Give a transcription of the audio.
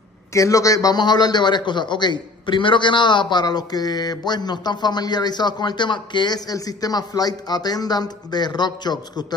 ¿Qué es lo que vamos a hablar de varias cosas? Ok, primero que nada, para los que pues no están familiarizados con el tema, ¿qué es el sistema Flight Attendant de RockShox? Que usted